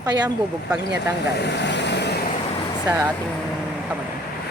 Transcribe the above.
Kaya ang bubog pag hindi natanggal sa ating kamay.